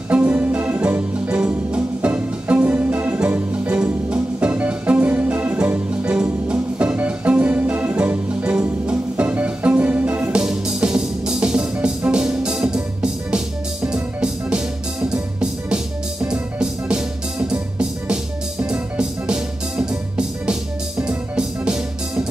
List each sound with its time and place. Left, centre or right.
0.1 s music: centre
15.7 s music: centre